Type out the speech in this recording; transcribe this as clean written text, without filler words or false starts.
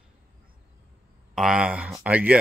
I